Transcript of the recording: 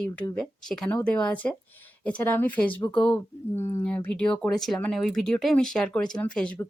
ইউটিউবে, সেখানেও দেওয়া আছে। এছাড়া আমি ফেসবুকেও ভিডিও করেছিলাম, মানে ওই ভিডিওটাই আমি শেয়ার করেছিলাম ফেসবুক।